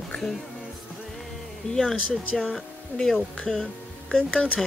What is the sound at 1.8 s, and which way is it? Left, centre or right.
Speech, centre.